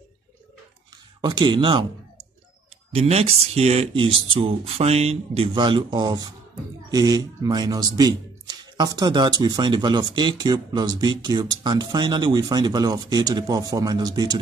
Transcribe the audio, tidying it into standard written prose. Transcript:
Okay, now the next here is to find the value of a minus b. After that, we find the value of a cubed plus b cubed, and finally we find the value of a to the power of 4 minus b to the